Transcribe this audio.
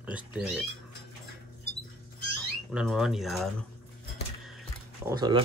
Una nueva nidada, ¿no? Vamos a hablar.